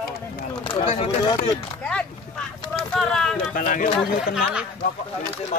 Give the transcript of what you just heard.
Balange. Bunyi tenan.